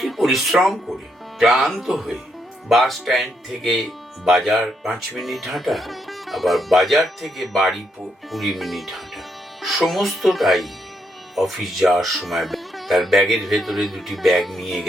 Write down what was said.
পরিশ্রম করে ক্লান্ত হয়ে বাস স্ট্যান্ড থেকে বাজার 5 মিনিট হাঁটা, আবার বাজার থেকে বাড়ি 20 মিনিট হাঁটা, সমস্তটাই অফিস যাওয়ার সময় তার ব্যাগের ভেতরে দুটি ব্যাগ নিয়ে।